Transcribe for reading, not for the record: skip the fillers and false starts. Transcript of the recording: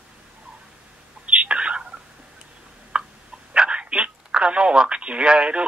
藤田さん。一価のワクチン、いわゆる